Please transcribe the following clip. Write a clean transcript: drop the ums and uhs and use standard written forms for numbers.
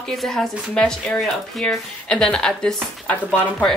It has this mesh area up here, and then at the bottom part, it